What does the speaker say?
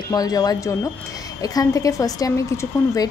মল যাওয়ার জন্য। এখান থেকে ফার্স্টে আমি কিছুক্ষণ ওয়েট।